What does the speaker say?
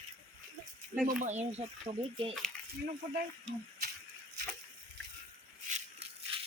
Ano ba yun sa tubig eh? Inom ko dahil.